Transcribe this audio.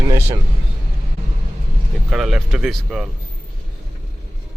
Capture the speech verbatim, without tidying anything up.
Destination ఇక్కడ left తీసుకోవాలి.